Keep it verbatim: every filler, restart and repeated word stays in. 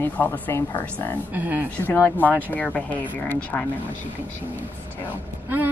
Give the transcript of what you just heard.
You call the same person. Mm-hmm. She's gonna like monitor your behavior and chime in when she thinks she needs to.